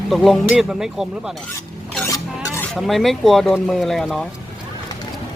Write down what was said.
ตกลงมีดมันไม่คมหรือเปล่าเนี่ย ทำไมไม่กลัวโดนมือเลยอะน้อง